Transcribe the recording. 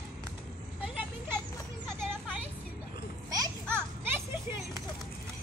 Eu já brinquei de uma brincadeira parecida. Ó, desse jeito.